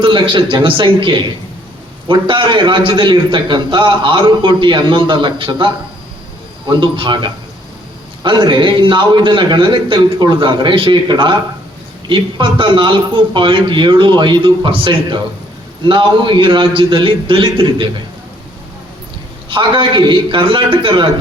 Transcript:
ಲಕ್ಷ ಜನಸಂಖ್ಯೆ ಒಟ್ಟಾರೆ ರಾಜ್ಯದಲ್ಲಿ ಇರ್ತಕ್ಕಂಥ 6 ಕೋಟಿ 11 ಲಕ್ಷದ ಒಂದು ಭಾಗ. ಅಂದ್ರೆ ನಾವು ಇದನ್ನ ಗಣನೆಗೆ ತೆಗೆದುಕೊಳ್ಳೋದಾದ್ರೆ 24.75% ನಾವು ಈ ರಾಜ್ಯದಲ್ಲಿ ದಲಿತರಿದ್ದೇವೆ. ಹಾಗಾಗಿ ಕರ್ನಾಟಕ ರಾಜ್ಯ.